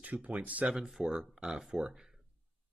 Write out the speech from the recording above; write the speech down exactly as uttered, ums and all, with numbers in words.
two point seven four four.